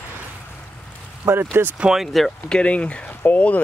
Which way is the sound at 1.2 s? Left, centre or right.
Right.